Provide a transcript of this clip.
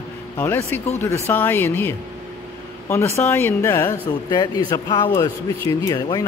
Now let's go to the side in here. On the side in there, so that is a power switch in here. Right.